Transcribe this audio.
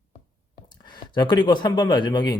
자, 그리고 3번 마지막에.